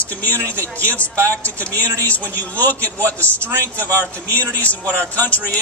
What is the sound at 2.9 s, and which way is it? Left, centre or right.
Speech, right.